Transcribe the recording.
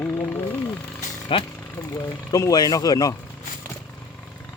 ฮะ ลมอวยเนาะ เขินเนาะ